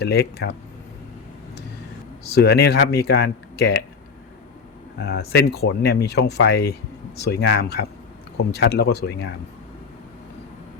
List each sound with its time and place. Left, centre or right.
0.0 s speech: left
2.3 s speech: left
4.9 s speech: left